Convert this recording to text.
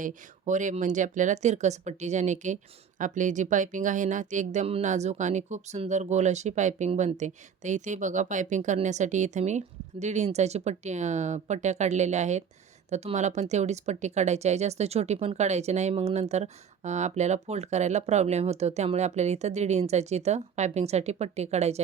ओरे म्हणजे आपल्याला तिरकस पट्टी, ज्याने की आपली जी पायपिंग आहे ना ती एकदम नाजूक आणि खूप सुंदर गोल अशी पायपिंग बनते. तर इथे बघा, पायपिंग करण्यासाठी इथे मी 1.5 इंचाची पट्ट्या काढलेल्या आहेत. तर तुम्हाला पण तेवढीच पट्टी काढायची आहे, जास्त छोटी पण काढायची नाही, मग नंतर आपल्याला फोल्ड करायला प्रॉब्लेम होतो. त्यामुळे आपल्याला इथं 1.5 इंचाची इथं पायपिंगसाठी पट्टी काढायची आहे.